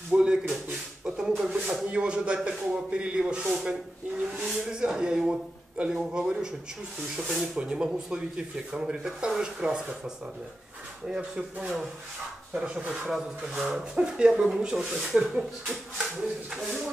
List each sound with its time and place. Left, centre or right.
0.1 s speech: centre
1.0 s a sound: centre
1.9 s speech: centre
7.5 s speech: centre
13.1 s speech: centre
13.9 s speech: centre